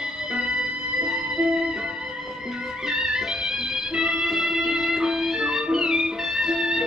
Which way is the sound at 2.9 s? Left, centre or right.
Centre.